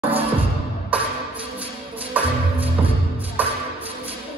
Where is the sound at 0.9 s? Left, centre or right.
Centre.